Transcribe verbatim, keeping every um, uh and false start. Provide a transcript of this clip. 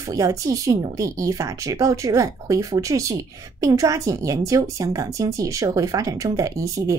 府要继续努力依法止暴制乱，恢复秩序，并抓紧研究香港经济社会发展中的一系列。